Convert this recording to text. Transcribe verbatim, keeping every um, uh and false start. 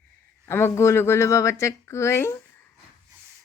আমার গোলু গোলু বাবাটা কই?